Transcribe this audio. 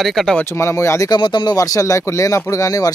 అరికట్టవచ్చు. మనము అధిక మొత్తంలో వర్షాలు లేనప్పుడు కానీ.